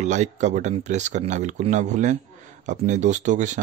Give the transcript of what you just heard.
Like का button press करना बिल्कुल ना भूलें। अपने दोस्तों के साथ।